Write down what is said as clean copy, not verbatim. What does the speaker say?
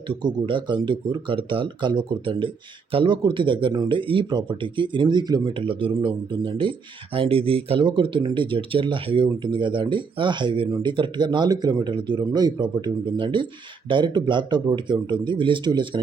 తుక్కుగూడ, కందుకూర్, కడ్తాల్, కల్వకుర్తి అండి. కల్వకుర్తి దగ్గర నుండి ఈ ప్రాపర్టీకి 8 కిలోమీటర్ల దూరంలో ఉంటుందండి. అండ్ ఇది కల్వకుర్తి నుండి జడ్చర్ల హైవే ఉంటుంది కదా అండి, ఆ హైవే నుండి కరెక్ట్గా 4 కిలోమీటర్ల దూరంలో ఈ ప్రాపర్టీ ఉంటుందండి. Direct black top రోడ్కే ఉంటుంది. Village to village.